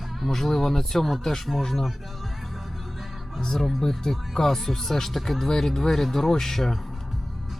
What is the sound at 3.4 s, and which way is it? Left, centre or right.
Speech, centre.